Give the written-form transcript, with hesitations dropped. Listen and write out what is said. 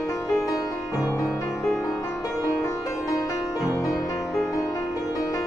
(no speech)